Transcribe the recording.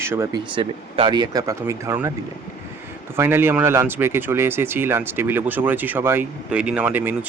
বিশ্বব্যাপী হিসেবে, তারই একটা প্রাথমিক ধারণা দিলেন। তো ফাইনালি আমরা লাঞ্চ ব্রেকে চলে এসেছি, লাঞ্চ টেবিলে বসে পড়েছি সবাই। তো এদিন আমাদের মেনু।